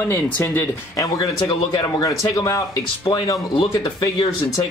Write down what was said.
Intended, and we're going to take a look at them. We're going to take them out, explain them, look at the figures, and take